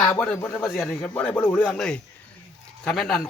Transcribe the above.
บ่ได้มาเสียนี่ก็บ่ได้บ่รู้เรื่องเลย คันแม่นนั่น